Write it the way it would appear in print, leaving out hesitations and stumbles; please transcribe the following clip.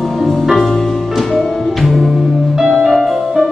(no speech)